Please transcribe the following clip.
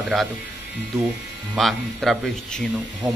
Quadrado do mármore travertino.